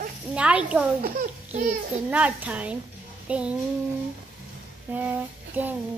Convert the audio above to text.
Now I go get the night time thing. Thing.